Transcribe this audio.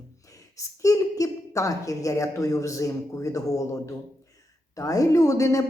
Скільки птахів я рятую взимку від голоду. Та й люди не